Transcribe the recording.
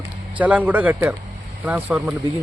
చలాన్ కూడా కట్టారు ట్రాన్స్ఫార్మర్లు.